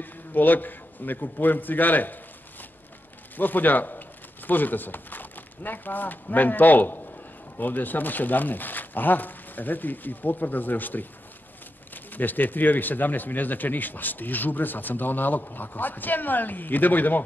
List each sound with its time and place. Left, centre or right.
0.0 s a man's voice: left
3.3 s speech: left